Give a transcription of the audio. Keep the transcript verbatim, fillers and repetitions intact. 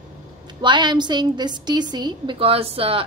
Why I'm saying this T C? Because uh,